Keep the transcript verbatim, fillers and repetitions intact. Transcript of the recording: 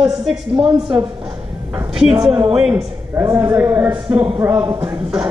Six months of pizza and wings. That sounds like personal problems.